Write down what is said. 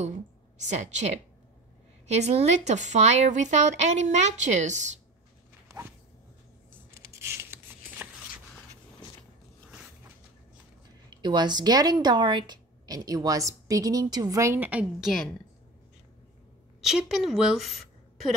Said Chip. He's lit a fire without any matches. It was getting dark and it was beginning to rain again. Chip and Wilf put